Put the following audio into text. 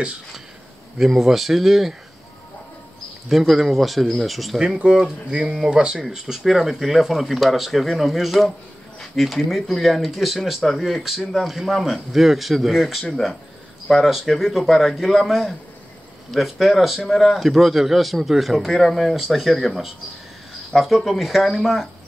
Δημοβασίλη. Δήμκο Δημοβασίλη, ναι, σωστά. Δήμκο Δημοβασίλης. Τους πήραμε τηλέφωνο την Παρασκευή, νομίζω. Η τιμή του λιανικής είναι στα 2,60, αν θυμάμαι. 2,60. 2,60. Παρασκευή το παραγγείλαμε. Δευτέρα σήμερα. Την πρώτη εργάσιμη το είχαμε. Το πήραμε στα χέρια μας. Αυτό το μηχάνημα.